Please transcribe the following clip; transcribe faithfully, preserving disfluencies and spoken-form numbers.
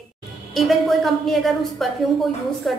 Even कोई company अगर उस परफ्यूम को यूज़ कर।